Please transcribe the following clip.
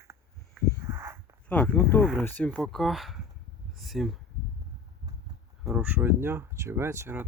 Так, ну добре, всім пока. Всім хорошого дня чи вечора.